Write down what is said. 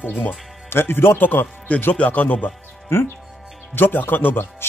For woman. If you don talk am, then drop your account number. Drop your account number.